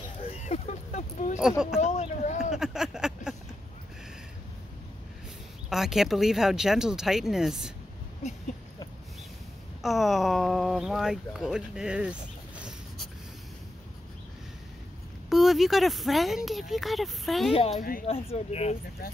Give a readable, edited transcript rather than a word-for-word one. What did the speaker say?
Boo's just rolling around. I can't believe how gentle Titan is. Oh my goodness. Boo, have you got a friend? Have you got a friend? Yeah, I think that's what it is.